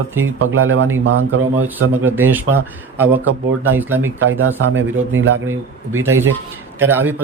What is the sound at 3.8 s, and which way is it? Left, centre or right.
Speech, centre.